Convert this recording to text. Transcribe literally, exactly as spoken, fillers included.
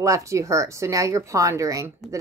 Left you hurt. So now you're pondering the